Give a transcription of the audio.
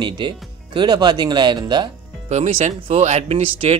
கீழே பார்த்தீங்களா இருந்தால் பெர்மிஷன் ஃபார்.